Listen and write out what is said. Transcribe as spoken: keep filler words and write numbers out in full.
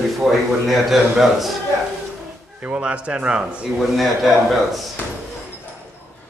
Before he wouldn't have ten belts. He won't last ten rounds. He wouldn't have ten belts.